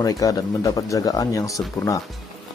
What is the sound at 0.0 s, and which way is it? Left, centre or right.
Speech, left.